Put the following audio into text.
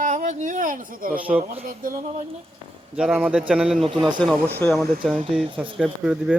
দর্শক, যারা আমাদের চ্যানেলে নতুন আছেন অবশ্যই আমাদের চ্যানেলটি সাবস্ক্রাইব করে দিবেন।